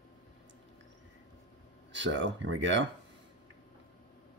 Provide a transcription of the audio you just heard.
So here we go.